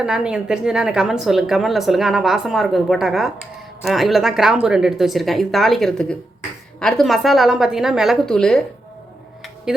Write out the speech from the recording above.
நான் நீங்கள் தெரிஞ்சதுன்னா எனக்கு கமெண்டில் சொல்லுங்கள். ஆனால் வாசமாக இருக்கும் இது போட்டாக்கா. இவ்வளோ தான். கிராம்பு 2 எடுத்து வச்சுருக்கேன், இது தாளிக்கிறதுக்கு. அடுத்து மசாலாலாம் பார்த்தீங்கன்னா மிளகுத்தூள், இது.